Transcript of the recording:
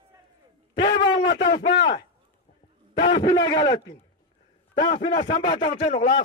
ཏེ་བང་མ་བཏང་པ། བཏང་སྤིན་ན་ག་ལ་པིན། བཏང་སྤིན་ན་བསམ་པ་བཏང་ཅེ་ནོག་ལ།